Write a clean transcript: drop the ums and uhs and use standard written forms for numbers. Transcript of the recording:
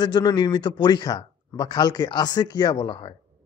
জন্য নির্মিত পরিখা বা খালকে আসেকিয়া বলা হয়।